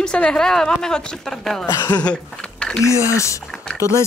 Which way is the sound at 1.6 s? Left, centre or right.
Left.